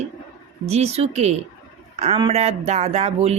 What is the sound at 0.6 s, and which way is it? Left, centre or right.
Speech, centre.